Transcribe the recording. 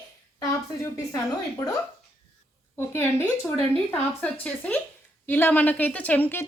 Tops చూపిస్తాను ఇప్పుడు. Okay అండి, చూడండి టాప్స్ వచ్చేసి ఇలా మనకైతే చెమ్కీ.